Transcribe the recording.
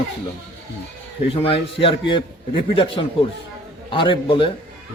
ছিল। সেই সময় CRPF rapid action force, RF বলে।